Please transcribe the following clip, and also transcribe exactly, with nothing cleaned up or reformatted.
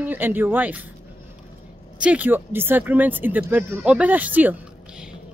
You and your wife take your disagreements in the bedroom, or better still,